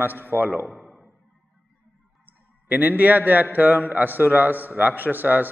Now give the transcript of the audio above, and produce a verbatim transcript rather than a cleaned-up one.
Must follow. In India, they are termed Asuras, Rakshasas.